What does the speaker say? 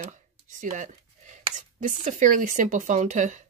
Just do that. This is a fairly simple phone to